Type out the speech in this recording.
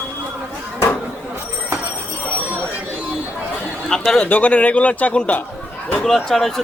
আপনার দোকানের রেগুলার চা কোনটা? রেগুলার চা হচ্ছে।